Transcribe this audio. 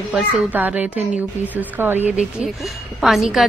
ऊपर से उतार रहे थे न्यू पीस उसका। और ये देखिए पानी का।